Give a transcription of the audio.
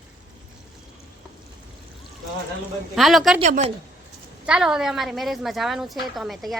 હાલો, કરજો બંધ. ચાલો, હવે અમારે મેરેજમાં જવાનું છે, તો અમે તૈયાર.